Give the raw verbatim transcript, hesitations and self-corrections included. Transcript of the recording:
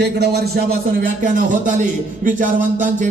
शेकडो वर्षापासून व्याख्यान होत आली, विचारवंतांचे.